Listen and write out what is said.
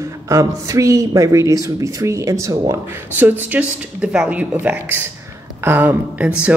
3, my radius would be 3, and so on. So it's just the value of x. And so